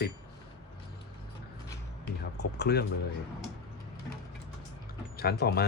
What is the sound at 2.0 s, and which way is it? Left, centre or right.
Speech, left.